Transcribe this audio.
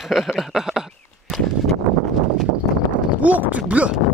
Ух ты, бля!